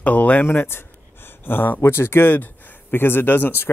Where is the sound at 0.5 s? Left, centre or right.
Left.